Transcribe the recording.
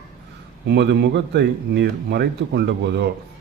உமது முகத்தை நீர் மறைத்து கொண்டபோதோ.